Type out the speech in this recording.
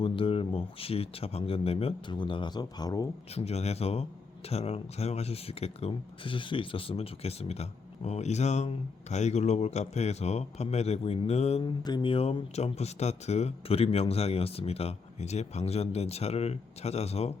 분들 뭐 혹시 차 방전되면 들고 나가서 바로 충전해서 차량 사용하실 수 있게끔 쓰실 수 있었으면 좋겠습니다. 이상 다이글로벌 카페에서 판매되고 있는 프리미엄 점프 스타트 조립 영상이었습니다. 이제 방전된 차를 찾아서